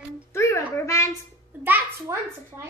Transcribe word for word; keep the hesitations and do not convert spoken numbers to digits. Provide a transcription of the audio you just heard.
Three rubber bands. That's one supply.